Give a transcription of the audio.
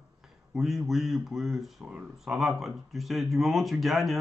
Oui, ça va quoi. Tu sais, du moment où tu gagnes,